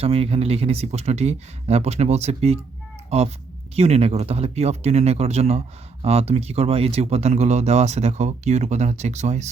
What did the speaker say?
আমি এখানে লিখে নিচ্ছি প্রশ্নটি। প্রশ্নে বলছে P of Q নির্ণয় করো। তাহলে P of Q নির্ণয় করার জন্য তুমি কি করবা, এই যে উপাদানগুলো দেওয়া আছে দেখো, কিউ এর উপাদান হচ্ছে এক্স ওয়াই।